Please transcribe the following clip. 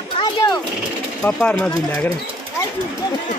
आ जाओ। पापा ना झूला कर।